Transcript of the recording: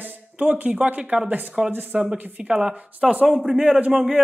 Tô aqui igual aquele cara da escola de samba que fica lá, estação primeira de Mangueira.